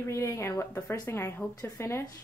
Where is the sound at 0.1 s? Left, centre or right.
Left.